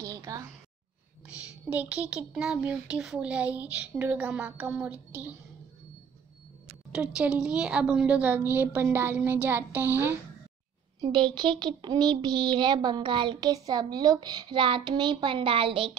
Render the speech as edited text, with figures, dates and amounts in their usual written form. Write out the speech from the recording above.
देखिए कितना ब्यूटीफुल है ये दुर्गा माँ का मूर्ति। तो चलिए अब हम लोग अगले पंडाल में जाते हैं। देखिए कितनी भीड़ है, बंगाल के सब लोग रात में ही पंडाल देख।